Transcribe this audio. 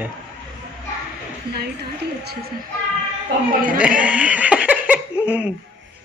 Light आ रही है अच्छे से।